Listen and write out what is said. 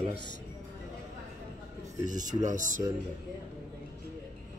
Et je suis là seul.